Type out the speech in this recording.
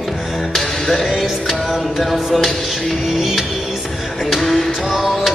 And the apes climbed down from the trees and grew tall.